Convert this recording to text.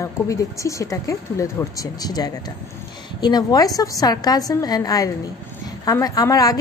কবি দেখছি সেটাকে তুলে ধরছেন সে জায়গাটা। In a voice of sarcasm and irony, আমার আগে।